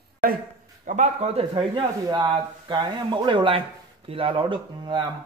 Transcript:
Đây, các bác có thể thấy nhá, thì là cái mẫu lều này thì là nó được làm.